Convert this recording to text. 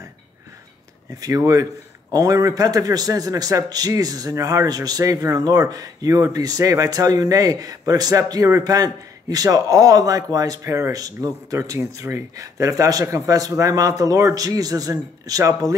If you would only repent of your sins and accept Jesus in your heart as your Savior and Lord, you would be saved. I tell you, nay, but except ye repent, ye shall all likewise perish. Luke 13:3. That if thou shalt confess with thy mouth the Lord Jesus and shalt believe